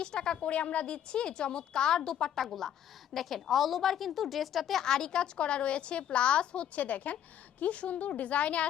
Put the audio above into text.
টাকা করে আমরা দিচ্ছি এই চমৎকার দোপাট্টাগুলা। দেখেন অল ওভার কিন্তু ড্রেসটাতে আরি কাজ করা রয়েছে, প্লাস হচ্ছে দেখেন কি সুন্দর ডিজাইনে।